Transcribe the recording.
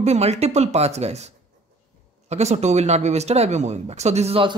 Be multiple paths, guys. Okay, so 2 will not be visited, I'll be moving back. So this is also